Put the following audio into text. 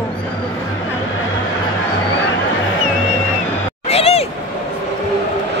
Really?